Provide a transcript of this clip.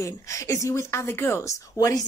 Is he with other girls? What is